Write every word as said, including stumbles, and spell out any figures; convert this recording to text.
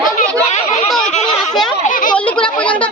পর্যন্ত ওইখানে আছে, তল্লিগুড়া পর্যন্ত।